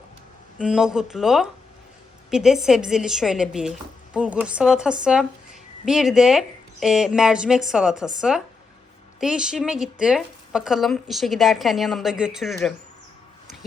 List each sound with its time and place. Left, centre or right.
0.6 s speech: centre
9.2 s speech: centre